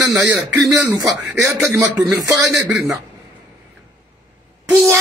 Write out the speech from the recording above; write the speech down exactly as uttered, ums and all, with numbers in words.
Na yɛrɛ criminel nu fa e ya tagi ma to mi faga ne birina. Pouvoir.